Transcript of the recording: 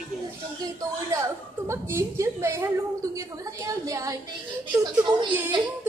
Trong khi tôi nè, tôi mắc diễn chết mẹ luôn, tôi nghe thử thách kéo dài. Tôi muốn diễn.